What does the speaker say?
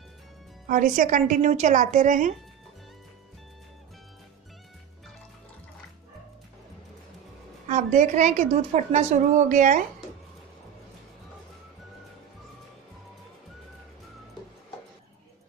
और इसे कंटिन्यू चलाते रहें। आप देख रहे हैं कि दूध फटना शुरू हो गया है।